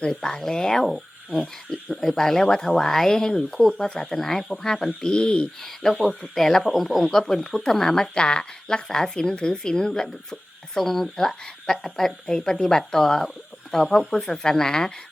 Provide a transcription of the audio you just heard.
เอ่ยปากแล้ว เอ่ยปากแล้วว่าถวายให้อยู่คู่พระศาสนาให้ครบ5,000 ปี แล้วแต่ละพระองค์พระองค์ก็เป็นพุทธมามกะ รักษาศีลถือศีล ทรง ปฏิบัติต่อพระพุทธศาสนา